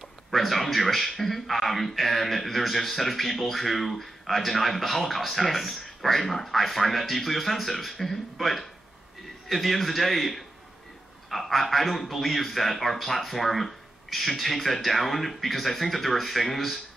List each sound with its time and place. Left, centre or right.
0.3 s a man's voice: centre